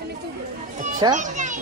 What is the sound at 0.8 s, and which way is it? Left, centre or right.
Children playing, centre.